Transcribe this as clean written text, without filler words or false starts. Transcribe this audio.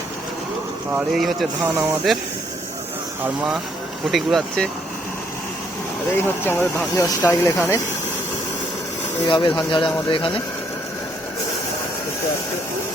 আর এই হচ্ছে ধান আমাদের, আর মা কুটি কুড়াচ্ছে। আর এই হচ্ছে আমাদের ধান ঝাড়ার স্টাইল এখানে, এইভাবে ধান ঝাড়ে আমাদের এখানে। দেখতে পাচ্ছ।